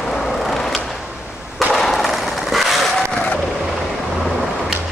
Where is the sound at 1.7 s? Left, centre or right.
Centre.